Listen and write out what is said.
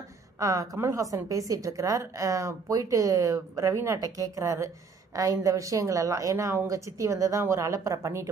கமல்ஹாசன் பேசிகிட்டு இருக்கிறார். போயிட்டு ரவீனாட்ட கேட்குறாரு இந்த விஷயங்களெல்லாம். ஏன்னா அவங்க சித்தி வந்து தான் ஒரு அலப்பறை பண்ணிட்டு.